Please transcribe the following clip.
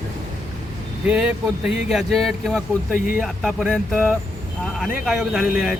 हे कोणतंही गॅजेट किंवा कोणतंही आत्तापर्यंत अनेक आयोग झालेले आहेत.